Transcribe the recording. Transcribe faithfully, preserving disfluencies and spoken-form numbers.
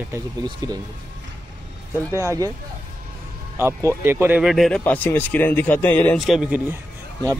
अट्ठाईस रुपये की इसकी रेंज है। चलते हैं आगे, आपको एक और एवरेट ढेर है पास ही में, इसकी रेंज दिखाते हैं। ये रेंज क्या बिक रही है यहाँ।